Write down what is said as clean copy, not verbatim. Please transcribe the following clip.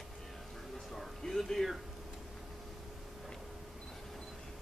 Yeah, turn the star. Cue the deer.